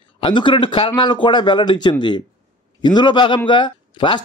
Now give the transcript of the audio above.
అందుకు రెండు కారణాలు కూడా వెల్లడించింది. ఇందులో భాగంగా రాష్ట్ర